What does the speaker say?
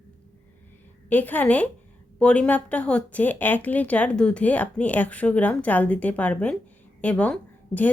এখানে পরিমাপটা হচ্ছে 1 লিটার দুধে আপনি 100 গ্রাম চাল দিতে পারবেন এবং যেহেতু